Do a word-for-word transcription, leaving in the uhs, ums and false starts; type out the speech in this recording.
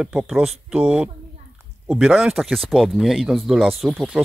Po prostu ubierając takie spodnie, idąc do lasu, po prostu